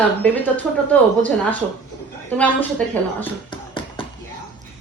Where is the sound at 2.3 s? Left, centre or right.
Centre.